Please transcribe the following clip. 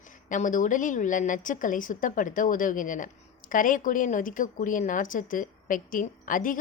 நமது உடலில் உள்ள நச்சுக்களை சுத்தப்படுத்த உதவுகின்றன. கரையக்கூடிய நொதிக்கக்கூடிய நார்ச்சத்து பெக்டின் அதிக.